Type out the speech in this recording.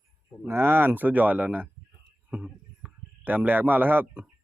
นั่นสุดยอดแล้วนะ แต้มแรกมาแล้วครับ